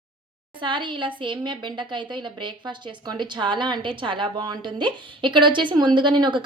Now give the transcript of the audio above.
ఒకసారి ఇలా సేమ్యా బెండకాయతో ఇలా బ్రేక్ఫాస్ట్ చేసుకోండి, చాలా అంటే చాలా బాగుంటుంది. ఇక్కడ వచ్చేసి ముందుగా నేను ఒక